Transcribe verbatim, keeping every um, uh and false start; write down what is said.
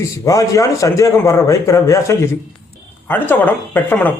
சிவாஜியான்னு சந்தேகம் வர்ற வைக்கிற வேஷம் இது. அடுத்த படம் பெற்றமனம்.